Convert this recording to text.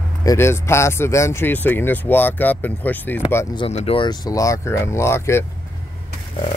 It is passive entry, so you can just walk up and push these buttons on the doors to lock or unlock it.